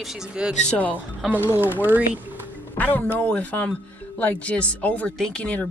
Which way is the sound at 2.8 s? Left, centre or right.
Left.